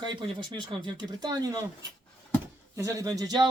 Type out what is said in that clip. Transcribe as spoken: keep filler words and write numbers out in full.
K, ponieważ mieszkam w Wielkiej Brytanii. No, jeżeli będzie działał.